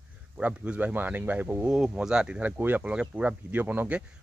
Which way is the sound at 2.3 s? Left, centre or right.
Right.